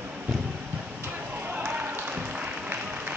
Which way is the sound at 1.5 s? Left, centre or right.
Right.